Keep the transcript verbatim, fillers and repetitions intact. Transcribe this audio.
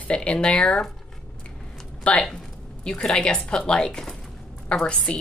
Fit in there. But you could, I guess, put like a receipt.